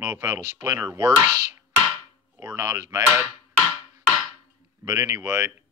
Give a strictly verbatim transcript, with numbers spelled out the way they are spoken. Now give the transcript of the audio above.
Know if that'll splinter worse or not as bad. But anyway,